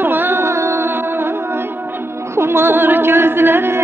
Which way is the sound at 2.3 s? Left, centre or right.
Right.